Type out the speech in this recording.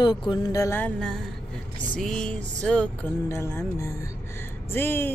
Kundalana, siso kundalana.